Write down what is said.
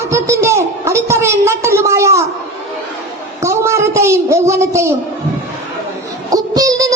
രാഷ്ട്രത്തിന്റെ അടിത്തറയും നട്ടെല്ലുമായ കൗമാരത്തെയും യൗവനത്തെയും കുപ്പിയിൽ നിന്ന്.